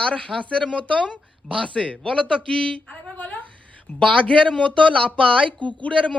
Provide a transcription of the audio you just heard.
আর হাঁসের মতন ভাসে, বলো তো কি? আরেকবার বলো। বাঘের মতো লাফায়, কুকুরের।